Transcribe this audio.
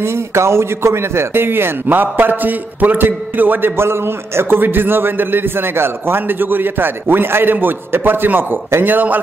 Camp uji communautaire. Wi en ma parti politique ɗiɗo wadde ballal mum e COVID 19 e nder leydi Sénégal ko hande jogori yettade, woni Aïda Mbodj e parti makko e ñalawma.